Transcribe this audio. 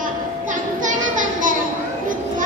కంకణబంధనం కృత్వా.